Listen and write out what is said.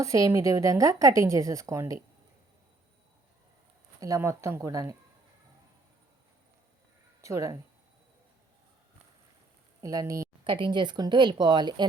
Same ఇదే విధంగా cutting చేసేసుకోండి. ఇలా మొత్తం కూడా చూడండి, ఇలా కటింగ్ చేసుకుంటూ వెళ్ళిపోవాలి.